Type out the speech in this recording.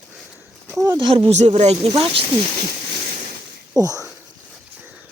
От гарбузи вредні, бачите які? О.